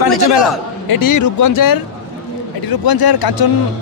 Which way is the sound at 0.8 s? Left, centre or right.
Left.